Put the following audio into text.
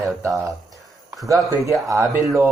하였다. 그가 그에게 아벨로.